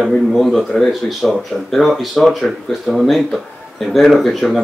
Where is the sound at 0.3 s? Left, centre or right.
Centre.